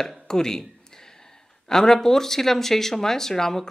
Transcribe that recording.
20। আমরা পড়ছিলাম সেই সময় শ্রীরামকৃষ্ণ।